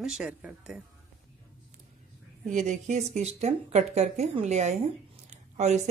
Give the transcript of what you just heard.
में शेयर करते हैं। ये देखिए, इसकी स्टेम कट करके हम ले आए हैं और इसे।